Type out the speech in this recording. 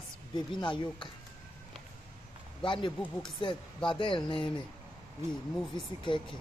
Baby Nayoka. Bha ne bubu kisẹ, bha dẹ rẹn mẹ bhi movies kẹkẹ.